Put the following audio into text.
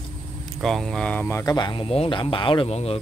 Còn mà các bạn mà muốn đảm bảo thì mọi người.